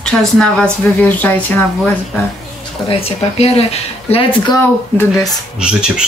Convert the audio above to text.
Czas na was, wy wjeżdżajcie na WSB. Składajcie papiery. Let's go do this. Życie.